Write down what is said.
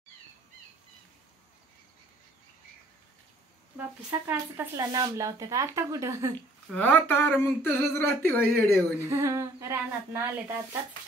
बापू सकाळचं तसला नाम लावतात, आता कुठं? आता अरे मग तसंच राहते का येड्यावानी. रानात ना आले तर आताच.